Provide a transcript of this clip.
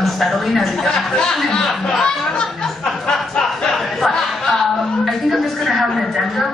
Unsettling as a young person and more unsettling as an adult. But I think I'm just going to have an addendum.